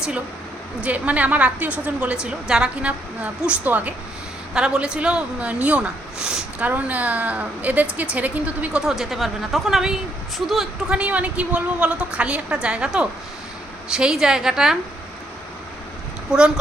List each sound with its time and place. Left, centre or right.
0.8 s speech: centre
8.8 s speech: centre
16.3 s speech: centre